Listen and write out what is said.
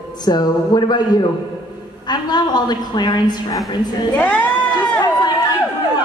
So what about you? I love all the Clarence references. Yeah! Just 'cause, like, I grew